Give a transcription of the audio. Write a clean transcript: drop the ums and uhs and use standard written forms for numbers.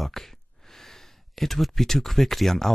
It would be too quickly on our.